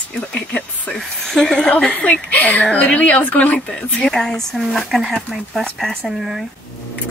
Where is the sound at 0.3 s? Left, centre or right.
Left.